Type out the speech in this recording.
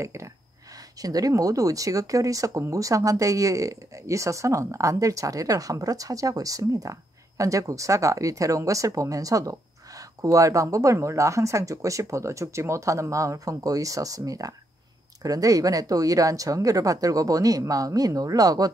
신들이 모두 지극히 어리석고 무상한 데에 있어서는 안 될 자리를 함부로 차지하고 있습니다. 현재 국사가 위태로운 것을 보면서도 구할 방법을 몰라 항상 죽고 싶어도 죽지 못하는 마음을 품고 있었습니다. 그런데 이번에 또 이러한 정교를 받들고 보니 마음이 놀라고.